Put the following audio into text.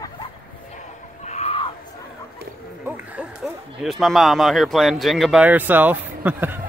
Here's my mom out here playing Jenga by herself.